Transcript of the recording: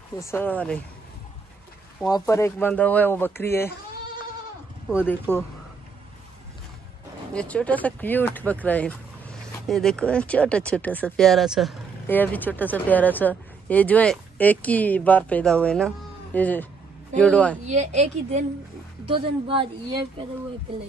ये सारे वहाँ पर एक बंधा हुआ है, वो बकरी है, वो देखो। ये छोटा सा क्यूट बकरा है, ये देखो छोटा छोटा सा प्यारा सा, ये भी छोटा सा प्यारा सा। ये जो है एक ही बार पैदा हुए ना, ये जुड़वा है। ये एक ही दिन, 2 दिन बाद ये पैदा हुए पहले।